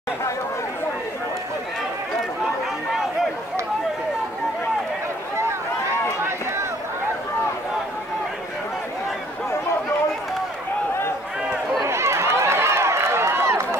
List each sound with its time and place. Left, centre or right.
6.2 s run: right
11.8 s run: right